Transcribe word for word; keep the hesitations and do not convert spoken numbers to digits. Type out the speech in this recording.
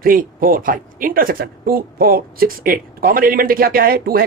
Three four five, intersection two four six eight. Common element देखिए आप क्या है, टू है।